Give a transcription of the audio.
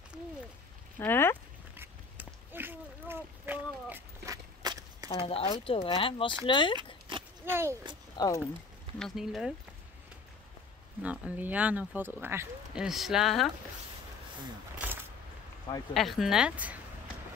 Nee. Hè? Ik wil lopen. Ga naar de auto, hè? Was het leuk? Nee. Oh, was niet leuk? Nou, en Liano valt ook echt in slaap. Echt net.